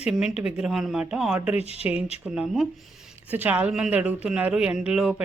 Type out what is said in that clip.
Cement విగ్రహం అనమాట. Order ఇచ్చి చేయించుకున్నాము. సో చాలామంది అడుగుతున్నారు ఎండలో.